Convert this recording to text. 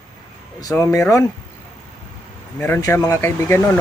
So meron siya mga kaibigan, no?